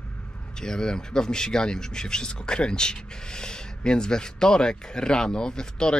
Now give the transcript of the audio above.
Gdzie ja byłem? Chyba w Michiganie, już mi się wszystko kręci. Więc we wtorek rano, we wtorek.